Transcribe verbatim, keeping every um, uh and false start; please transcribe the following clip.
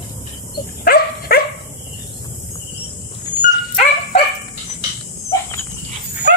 (no speech)